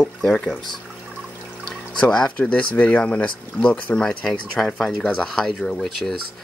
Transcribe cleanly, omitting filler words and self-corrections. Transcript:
Oh, there it goes. So after this video, I'm going to look through my tanks and try and find you guys a Hydra, which is